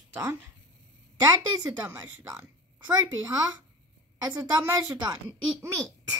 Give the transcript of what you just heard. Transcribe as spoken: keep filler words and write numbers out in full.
That is a Dimetrodon. Creepy, huh? As a Dimetrodon, eat meat.